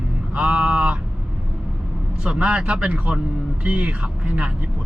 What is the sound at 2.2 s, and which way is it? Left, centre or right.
Speech, centre.